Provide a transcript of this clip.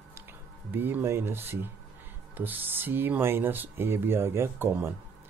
B minus C, तो सी minus ए भी आ गया कॉमन।